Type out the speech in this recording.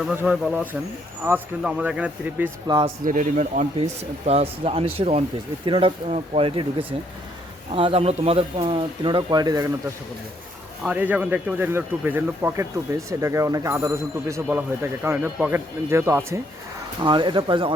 আপনারা সবাই ভালো আছেন। আজ কিন্তু আমাদের এখানে three piece plus যে readymade one piece plus যে unstitched one piece, এই তিনোটা কোয়ালিটি ঢুকেছে। আজ আমরা তোমাদের তিনোটা কোয়ালিটি দেখানোর চেষ্টা করবো। আর এই যে এখন দেখতে পাচ্ছি, এটা টু পিস, এটা pocket two piece. এটাকে অনেকে আদা রসুন টু পিসও বলা হয়ে থাকে, কারণ এটা পকেট যেহেতু আছে। আর এটা প্রাইস।